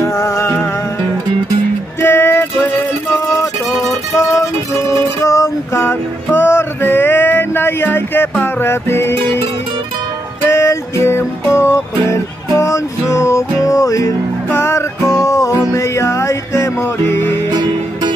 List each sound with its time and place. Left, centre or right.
0.0 s music: left
2.0 s music: left
10.4 s music: left
17.5 s music: right